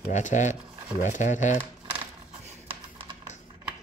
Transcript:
Rat-tat? Rat-tat-tat?